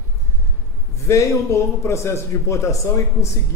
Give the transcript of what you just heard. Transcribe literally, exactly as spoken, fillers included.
Veio um novo processo de importação e consegui.